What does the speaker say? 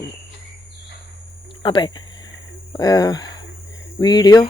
അപ്പം വീഡിയോ.